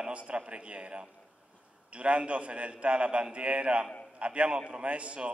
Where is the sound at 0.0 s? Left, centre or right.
Right.